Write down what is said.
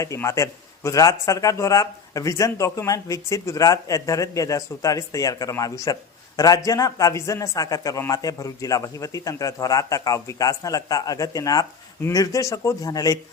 તે માટે ગુજરાત સરકાર દ્વારા વિઝન ડોક્યુમેન્ટ વિકસિત ગુજરાત @2047 તૈયાર કરવામાં આવ્યું છે. રાજ્યના આ વિઝનને સાકાર કરવા માટે ભરૂચ જિલ્લા વહીવટી તંત્ર દ્વારા ટકાઉ વિકાસને લગતા અગત્યના નિર્દેશકો ધ્યાને લઈ.